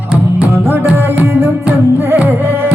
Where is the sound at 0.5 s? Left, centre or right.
Right.